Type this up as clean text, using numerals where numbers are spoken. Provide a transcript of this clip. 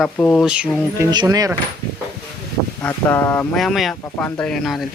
Tapos yung tensioner. At maya maya papaandar na natin.